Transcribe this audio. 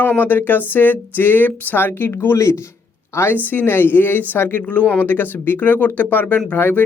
আমাদের কাছে যে সার্কিটগুলির আইসি নেই, এই সার্কিটগুলো আমাদের কাছে বিক্রয় করতে পারবেন।